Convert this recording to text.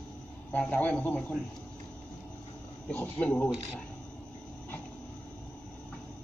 بعد العوام هذوما الكل يخف منه هو اللي صاحي.